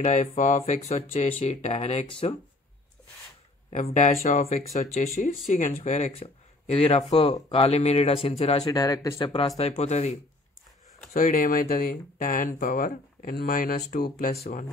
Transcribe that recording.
ఇక్కడ F of X వచ్చేసి tan x, f dash of x వచ్చేసి secant square X. ఇది రఫ్ ఖాళీ, మీరు ఇక్కడ సిన్స్ రాసి డైరెక్ట్ స్టెప్ రాస్తే అయిపోతుంది. సో ఇక్కడ ఏమవుతుంది? Tan power n minus two plus one.